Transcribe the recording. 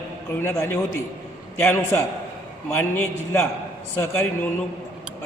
कळविण्यात आले होते. त्यानुसार माननीय जिल्हा सहकारी निवडणूक.